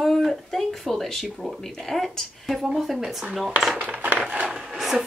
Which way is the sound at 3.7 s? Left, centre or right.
Right.